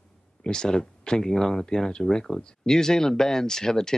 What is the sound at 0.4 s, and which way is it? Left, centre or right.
Speech, centre.